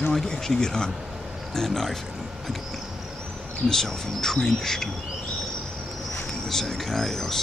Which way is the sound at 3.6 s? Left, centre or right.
Centre.